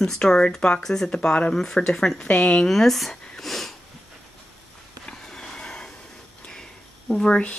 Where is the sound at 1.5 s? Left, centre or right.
Centre.